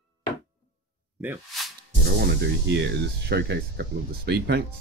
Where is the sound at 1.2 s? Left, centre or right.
Centre.